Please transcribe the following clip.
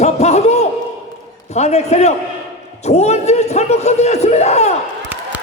좌파하고 탄핵 세력 조원진 잘못 건드렸습니다.